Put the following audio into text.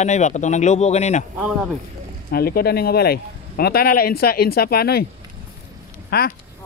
Panoy ba katong naglubo ganina? Ah, manabi. Na likod ani nga balay. Pangutana la insa panoy. Ha?